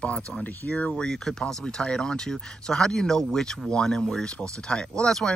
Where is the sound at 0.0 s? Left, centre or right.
Left.